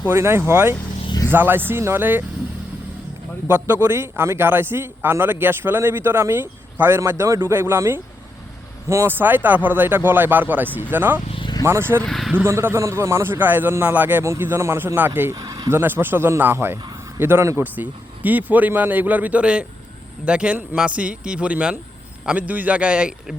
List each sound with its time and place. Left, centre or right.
0.0 s a man's voice: right
3.5 s a man's voice: right
7.0 s a man's voice: right
9.0 s speech: right
11.6 s a man's voice: right
12.0 s speech: centre
12.5 s a man's voice: right
13.3 s speech: right
14.3 s a man's voice: right
14.9 s a man's voice: right
15.4 s a sound: right
15.7 s a man's voice: right
17.6 s a man's voice: right